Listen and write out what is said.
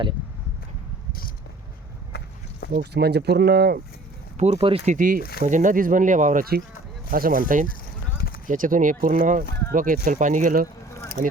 आल्या. म्हणजे पूर्ण पूर परिस्थिती, म्हणजे नदीच बनली आहे वावराची असं म्हणता येईल. याच्यातून हे पूर्ण डोक्यात पाणी गेलं आणि.